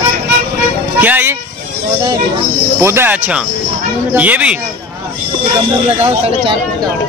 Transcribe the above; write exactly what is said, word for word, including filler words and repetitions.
क्या है ये? पौधा है। अच्छा, ये भी लगाओ साढ़े चार फुट का।